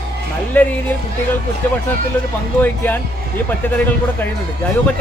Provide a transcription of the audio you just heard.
നല്ല രീതിയിൽ കുട്ടികൾക്ക് ഉച്ചഭക്ഷണത്തിൽ ഒരു പങ്ക് വഹിക്കാൻ ഈ പച്ചക്കറികൾ കൂടെ കഴിയുന്നുണ്ട്. ജൈവ.